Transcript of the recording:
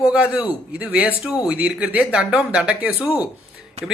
போகாது, இது வேஸ்ட்டு, இது இருக்கிறதே தண்டம், தண்ட கேசு. இப்படி.